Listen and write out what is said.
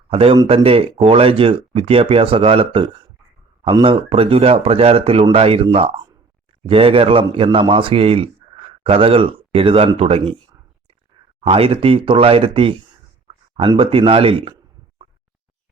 അദ്ദേഹം തന്റെ കോളേജ് വിദ്യാഭ്യാസ കാലത്ത് അന്ന് പ്രചുര പ്രചാരത്തിലുണ്ടായിരുന്ന ജയകേരളം എന്ന മാസികയിൽ കഥകൾ എഴുതാൻ തുടങ്ങി. 1954-ൽ.